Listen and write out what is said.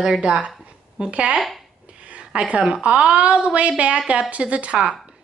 Dot. Okay? I come all the way back up to the top.